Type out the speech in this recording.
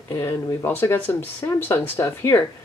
And we've also got some Samsung stuff here.